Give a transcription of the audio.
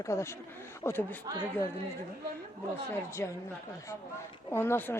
Arkadaşlar otobüs turu gördüğünüz gibi. Burası Erciyes'in arkadaşlar. Ondan sonra.